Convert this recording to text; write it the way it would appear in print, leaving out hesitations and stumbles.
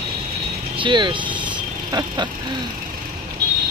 Cheers!